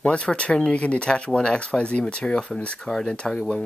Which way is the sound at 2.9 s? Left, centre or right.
Centre.